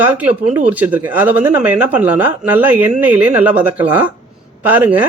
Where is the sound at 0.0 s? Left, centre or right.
Centre.